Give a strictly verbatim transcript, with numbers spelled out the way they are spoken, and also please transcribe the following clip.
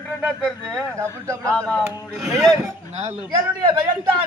ரெண்டா தெரியுது. Double double. ஆமா, உன்னுடைய பெயர்? என்னுடைய பெயர் தான்.